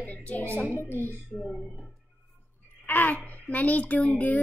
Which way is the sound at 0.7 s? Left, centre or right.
Left.